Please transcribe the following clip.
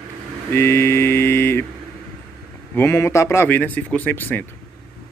E vamos montar pra ver, né, se ficou 100%.